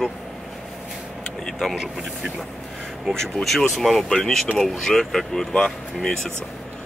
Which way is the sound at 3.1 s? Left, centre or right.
Centre.